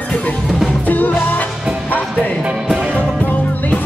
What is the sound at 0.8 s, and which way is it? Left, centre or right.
Music, left.